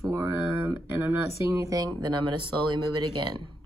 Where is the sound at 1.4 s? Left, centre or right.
Right.